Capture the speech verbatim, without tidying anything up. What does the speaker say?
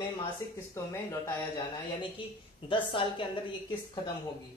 मासिक किस्तों में लौटाया जाना है, यानी कि दस साल के अंदर ये किस्त खत्म होगी।